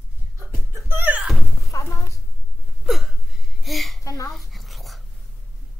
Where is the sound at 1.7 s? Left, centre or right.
Left.